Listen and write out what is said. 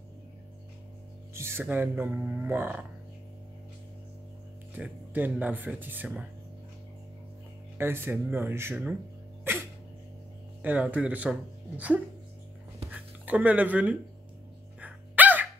Tu seras un homme mort. C'est un avertissement. Elle s'est mise en genoux. Elle est en train de sol. Comme elle est venue. Ah!